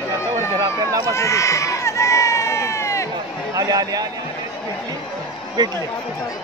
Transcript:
आता वर जरा आपल्याला लांब असं दिसतं. आले आले आले आले, भेटली भेटली.